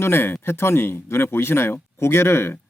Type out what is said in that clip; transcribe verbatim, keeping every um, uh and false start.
눈에 패턴이 눈에 보이시나요? 고개를